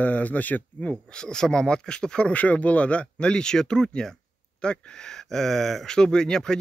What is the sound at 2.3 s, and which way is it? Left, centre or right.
Speech, left.